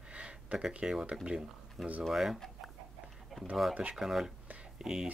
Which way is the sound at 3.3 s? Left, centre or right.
Centre.